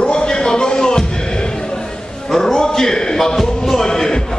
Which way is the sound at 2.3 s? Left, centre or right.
Centre.